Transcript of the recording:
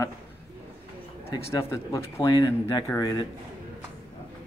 Take stuff that looks plain and decorate it.